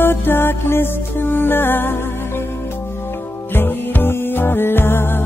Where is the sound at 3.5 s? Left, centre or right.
Left.